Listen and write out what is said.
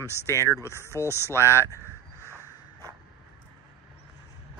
Standard with full slat.